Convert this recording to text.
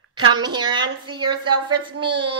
Come here and see yourself, it's me.